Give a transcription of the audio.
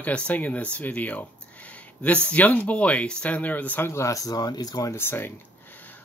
Going to sing in this video. This young boy standing there with the sunglasses on is going to sing.